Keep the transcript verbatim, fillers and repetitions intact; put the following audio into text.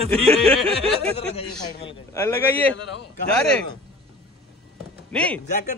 इधर लगाइए, साइड में लगाइए। लगाइए, जा रहे नहीं। जैकेट।